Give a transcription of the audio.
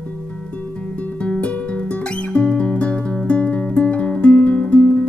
(no speech)